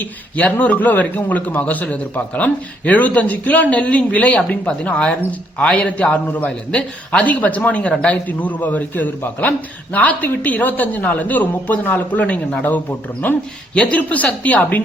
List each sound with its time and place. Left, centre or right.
0.0 s a man's voice: left